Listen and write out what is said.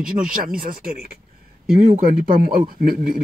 Chinoshamisa sterek. Inini ukandipa.